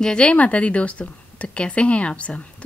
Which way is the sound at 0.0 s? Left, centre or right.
Left.